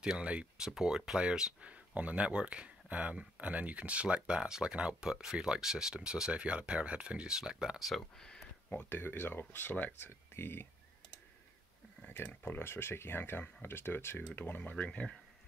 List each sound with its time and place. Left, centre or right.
0.2 s speech: right
0.7 s speech: centre
1.6 s speech: right
8.8 s speech: left
10.3 s speech: left
12.1 s speech: left